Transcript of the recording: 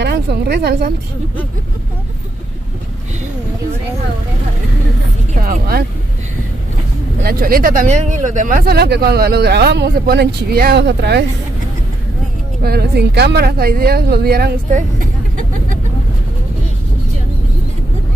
Gran sonrisa al Santi. Cabal. La Cholita también y los demás, solo que cuando los grabamos se ponen chiviados otra vez. Pero sin cámaras, ahí días los vieran ustedes.